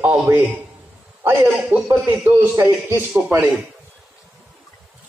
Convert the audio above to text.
Away. आइए हम उत्पत्ति 2 उसका 21 को पढ़ें।